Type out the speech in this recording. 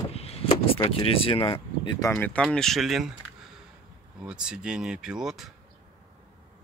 Кстати, резина и там, и там Мишелин. Вот сиденье пилот.